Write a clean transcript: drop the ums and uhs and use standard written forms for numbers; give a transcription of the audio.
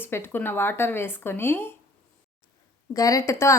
పెట్టుకున్న వాటర్ వేసుకొని గరిటెతో.